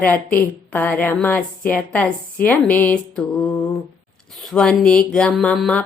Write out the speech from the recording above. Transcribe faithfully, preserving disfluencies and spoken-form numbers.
రతిః పరమస్య తస్య మేస్తు. స్వనిగమమ.